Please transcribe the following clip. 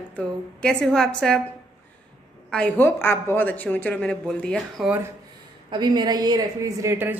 तो कैसे हो आप सब? I hope आप बहुत अच्छे हो। चलो मैंने बोल दिया। और अभी मेरा ये रेफ्रिजरेटर।